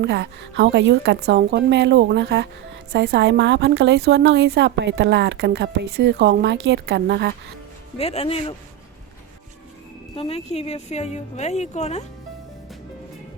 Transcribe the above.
ค่ะเฮาก็อยู่กันสองคนแม่ลูกนะคะ สายๆมาพันก็เลยชวนน้องอิซาไปตลาดกันค่ะ ไปซื้อของ market กันนะคะ เวทอันนี้ลูก Don't make he will fear you. Where he go นะ?